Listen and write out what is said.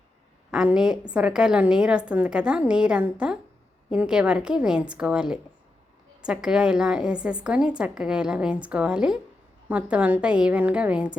అన్నీ సొరకాయలో నీరు వస్తుంది కదా, నీరంతా ఇనికే వరకు వేయించుకోవాలి. చక్కగా ఇలా వేసేసుకొని చక్కగా ఇలా వేయించుకోవాలి. మొత్తం అంతా ఈవెన్గా.